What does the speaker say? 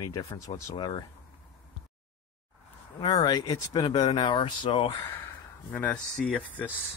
Any difference whatsoever. Alright, it's been about an hour, so I'm gonna see if this